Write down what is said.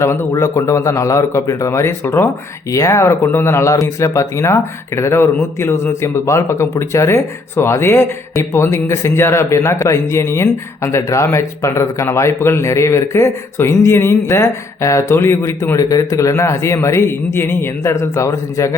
வந்து உள்ளே கொண்டு வந்தால் நல்லாயிருக்கும் அப்படின்ற மாதிரி சொல்கிறோம். ஏன் அவரை கொண்டு வந்தால் நல்லா இருக்கும்? பார்த்தீங்கன்னா கிட்டத்தட்ட ஒரு 170 150 பால் பக்கம் பிடிச்சாரு. ஸோ அதே இப்போ வந்து இங்கே செஞ்சாரு அப்படின்னா இந்திய அணியின் அந்த டிரா மேட்ச் பண்ணுறதுக்கான வாய்ப்புகள் நிறையவே இருக்குது. ஸோ இந்திய அணியின் இந்த தோல்வியை குறித்து உங்களுடைய கருத்துக்கள் என்ன? அதே மாதிரி இந்திய அணி எந்த இடத்துல தவறு செஞ்சாங்க?